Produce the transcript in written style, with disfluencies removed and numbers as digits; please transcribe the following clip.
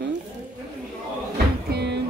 Okay.